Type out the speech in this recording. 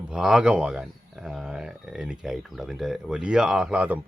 ഭാഗമാകാൻ എനിക്കായിട്ടുണ്ട്. അതിന്റെ വലിയ ആഹ്ലാദം.